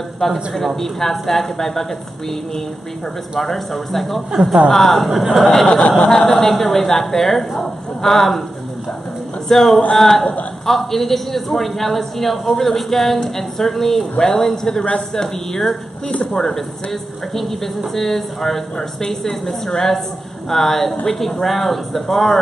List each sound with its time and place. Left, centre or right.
0.2 s a woman's voice: centre
3.3 s a woman's voice: centre
4.6 s a woman's voice: centre
5.7 s a sound: left
6.0 s speech: centre
6.3 s a woman's voice: centre
9.5 s a woman's voice: centre
16.1 s speech: left
16.3 s a woman's voice: centre